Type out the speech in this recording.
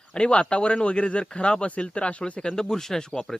आणि वातावरण वगैरे जर खराब असेल तर अशा वेळेस एखादं बुरशीनाशक वापरायचं.